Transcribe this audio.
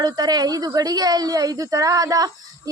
ಮಾಡುತ್ತಾರೆ. ಐದು ಗಡಿಗೆಯಲ್ಲಿ ಐದು ತರಹದ.